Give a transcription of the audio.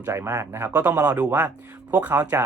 ใจมากนะครับ ก็ต้องมารอดูว่าพวกเขาจะ